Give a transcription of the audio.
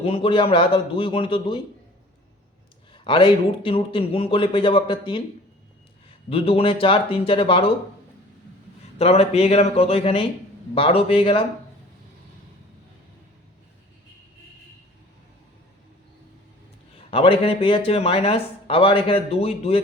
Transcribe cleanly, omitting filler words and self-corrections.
গুণ করি আমরা, তাহলে 2 গুণিত 2, আর এই রুট 3 রুট 3 গুণ করলে পেয়ে যাবো একটা 3, 2 দুগুণে 4, 3 4 12। তাহলে আমরা পেয়ে গেলাম কত এখানে? 12 পেয়ে গেলাম। আবার এখানে পেয়ে যাচ্ছে মাইনাস, আবার এখানে 2 2।